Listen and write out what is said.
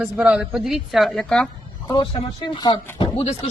Збирали. Подивіться, яка хороша машинка буде.